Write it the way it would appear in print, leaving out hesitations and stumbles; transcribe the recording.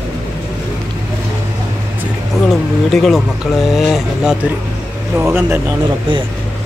ചെരുപ്പുകളും വീടുകളും മക്കളെ, വല്ലാത്തൊരു ലോകം തന്നെയാണ് റബ്ബേ.